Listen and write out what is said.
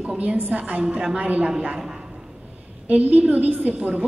Comienza a entramar el hablar. El libro dice por